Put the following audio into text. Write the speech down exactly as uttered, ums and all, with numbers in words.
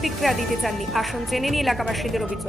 প্রতিক্রিয়া দিতে চাননি। আসুন জেনে নিই এলাকাবাসীদের অভিযোগ।